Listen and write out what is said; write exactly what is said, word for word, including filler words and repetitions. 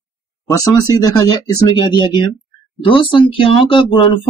Question number six देखा जाए, इसमें क्या दिया गया है, दो संख्याओं का गुणनफल।